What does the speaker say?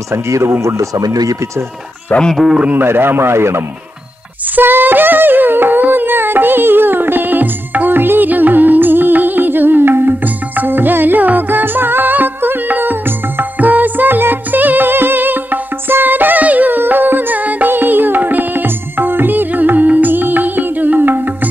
സംഗീതവും കൊണ്ട് സമന്വയിപ്പിച്ച് സമ്പൂർണ്ണ രാമായണം. സരയൂ നദിയുടെ കുളിരും നീരും സുരലോകമാക്കുന്നു കോസലത്തെ. സരയൂ നദിയുടെ കുളിരും നീരും.